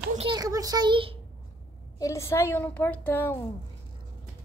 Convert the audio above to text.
Como que ele acabou de sair? Ele saiu no portão.